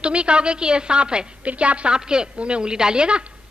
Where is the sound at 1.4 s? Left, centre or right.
Right.